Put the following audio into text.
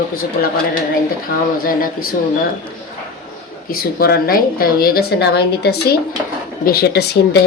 কিছু পোলাপানের রাইন্দে খাওয়ানো যায় না, কিছু না, কিছু করার নাই। তাই হয়ে গেছে, নামাই নিতেছি। বেশি একটা সিন।